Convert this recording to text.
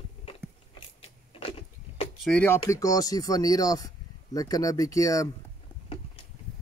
So hierdie applikasie van hier af, hulle kan 'n bietjie.